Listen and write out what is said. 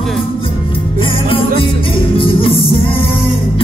And all the angels sang.